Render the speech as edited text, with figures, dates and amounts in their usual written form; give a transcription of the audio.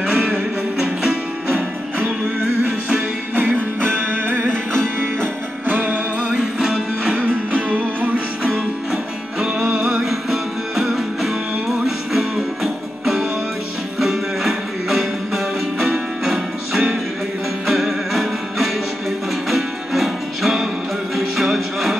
Kul Hüseyin'im der ki kaynadım coştum, kaynadım coştum, bu aşkın elinden, sevrimden geçtim, çalışa.